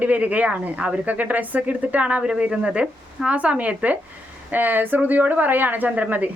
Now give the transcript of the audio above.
വരികയാണ്. അവർക്കൊക്കെ ഡ്രസ്സൊക്കെ എടുത്തിട്ടാണ് അവർ വരുന്നത്. ആ സമയത്ത് ശ്രുതിയോട് പറയാണ് ചന്ദ്രമതി,